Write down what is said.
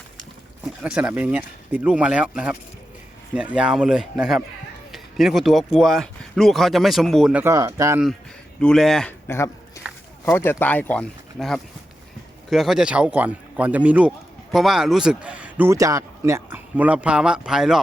เนี่ยลักษณะเป็นอย่างเงี้ยติดลูกมาแล้วนะครับ เนี่ยยาวมาเลยนะครับ ทีนี้คุณตัวกลัวลูกเขาจะไม่สมบูรณ์แล้วก็การดูแลนะครับ เขาจะตายก่อนนะครับ เครือเขาจะเฉาก่อนก่อนจะมีลูก เพราะว่ารู้สึกดูจากเนี่ยมลภาวะภายรอบ